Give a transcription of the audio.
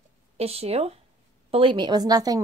issue. Believe me, it was nothing.